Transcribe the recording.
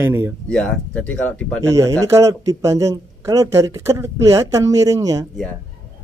Ini ya. Ya, jadi kalau dipandang Iya, ini kalau dipandang, kalau dari dekat kelihatan miringnya. Ya.